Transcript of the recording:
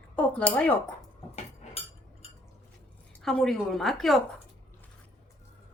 Oklava yok. Hamur yoğurmak yok.